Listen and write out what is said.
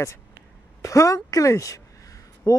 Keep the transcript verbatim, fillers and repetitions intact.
Pünktlich!